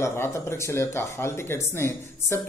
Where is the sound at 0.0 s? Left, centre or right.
Left.